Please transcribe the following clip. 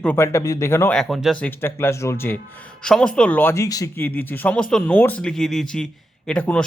প্রোফাইলটা বেশি দেখে নাও, এখন just extra class চলছে, সমস্ত লজিক শিখিয়ে দিয়েছি, সমস্ত নোটস লিখিয়ে দিয়েছি। এটা কোনো